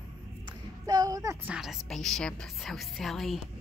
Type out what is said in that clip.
No, that's not a spaceship. So silly.